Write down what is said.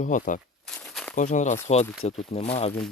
Чого так? Кожен раз ходиться тут нема, а він.